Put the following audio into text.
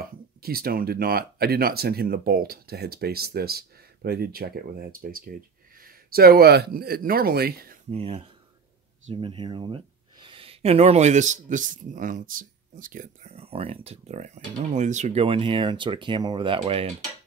Keystone did not, I did not send him the bolt to headspace this, but I did check it with a headspace gauge. So normally, let me zoom in here a little bit. You know, normally this let's get oriented the right way. Normally this would go in here and sort of cam over that way and